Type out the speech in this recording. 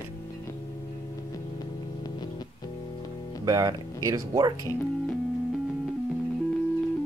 But it is working.